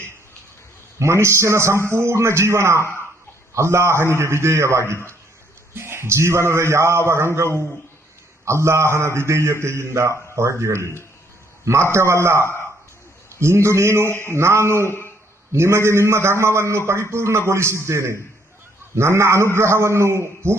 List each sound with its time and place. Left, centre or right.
0.9 s a man's voice: right
13.4 s a man's voice: right
14.8 s speech: left
15.5 s a man's voice: right